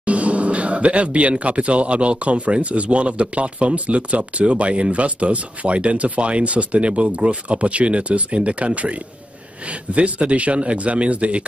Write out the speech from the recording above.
The FBNCapital Annual Conference is one of the platforms looked up to by investors for identifying sustainable growth opportunities in the country. This edition examines the